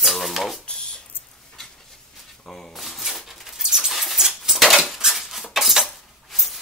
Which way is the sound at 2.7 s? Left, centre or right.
Centre.